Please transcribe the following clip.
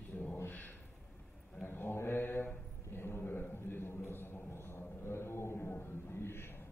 De Roche, la grand-mère, gagnant de la Coupe des Anglais 50% à Pompadour, du Grand Prix.